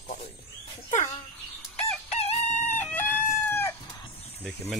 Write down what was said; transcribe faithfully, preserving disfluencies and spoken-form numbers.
देखिए मैं।